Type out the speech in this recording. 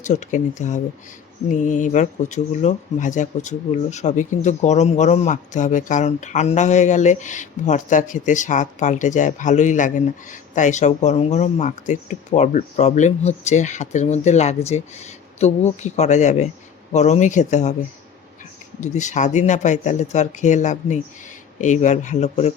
চটকে নিতে হবে। নিয়ে এবার কচুগুলো, ভাজা কচুগুলো সবই কিন্তু গরম গরম মাখতে হবে, কারণ ঠান্ডা হয়ে গেলে ভর্তা খেতে স্বাদ পাল্টে যায়, ভালোই লাগে না। তাই সব গরম গরম মাখতে একটু প্রবলেম হচ্ছে, হাতের মধ্যে লাগছে, তবুও কী করা যাবে, গরমই খেতে হবে। যদি স্বাদই না পাই তাহলে তো আর খেয়ে লাভ নেই। এইবার ভালো করে।